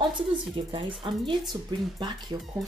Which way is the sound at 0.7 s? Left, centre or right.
Right.